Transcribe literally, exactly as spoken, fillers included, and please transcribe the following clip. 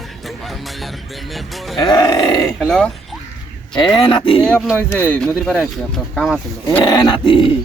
এই, হ্যালো। এ নাতি। এই আপনার ওই যে নদীর পাড়ে আছি, আপনার কাম আছে। এ নাতি।